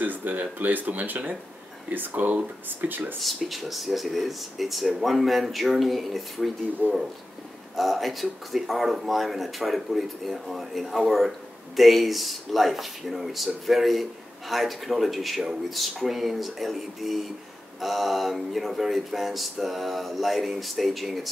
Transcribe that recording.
Is the place to mention it. It's called Speechless. Speechless, yes it is. It's a one-man journey in a 3D world. I took the art of mime and I try to put it in our day's life. You know, it's a very high technology show with screens, LED, you know, very advanced lighting, staging, etc.